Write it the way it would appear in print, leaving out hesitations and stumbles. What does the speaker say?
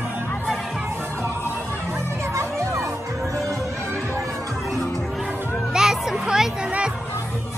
There's some toys and there's.